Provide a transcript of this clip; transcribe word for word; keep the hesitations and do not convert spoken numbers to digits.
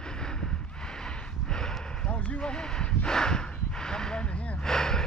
That was you right here? Got me right in the hand.